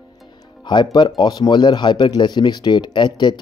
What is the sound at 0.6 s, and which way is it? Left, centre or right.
Speech, left.